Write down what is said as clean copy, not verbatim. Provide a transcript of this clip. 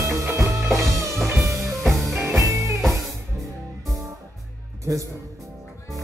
Kasper.